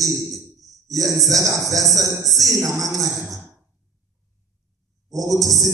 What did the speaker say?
Yenzeka vese sinamanxeba wokuthi.